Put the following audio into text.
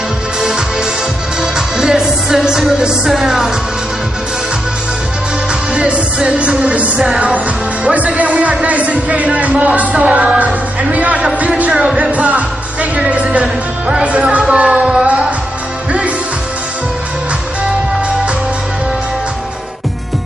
Listen to the sound. Listen to the sound. Once again, we are Nice and K9 Monster, and we are the future of hip-hop. Thank you, ladies and gentlemen. Maraming salamat po. Peace!